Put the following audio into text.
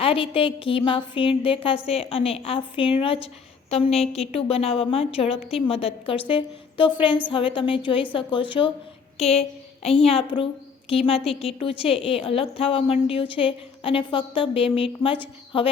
આ રીતે ઘીમાં ફીણ દેખાશે અને આ ફીણ જ તમને કીટું બનાવવામાં ઝડપથી મદદ કરશે. તો ફ્રેન્ડ્સ, હવે તમે જોઈ શકો છો કે અહીંયા આપણું ઘીમાંથી કીટું છે એ અલગ થવા માંડ્યું છે અને ફક્ત 2 મિનિટમાં જ હવે.